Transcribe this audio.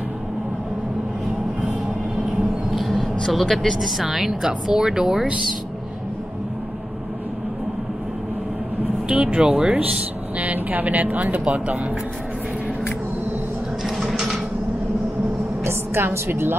So look at this design. Got 4 doors, 2 drawers, and cabinet on the bottom. This comes with